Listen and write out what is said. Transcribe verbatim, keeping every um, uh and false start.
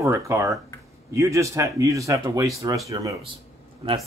A car, you just have you just have to waste the rest of your moves. And that's